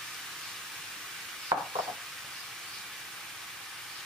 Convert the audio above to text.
(no speech)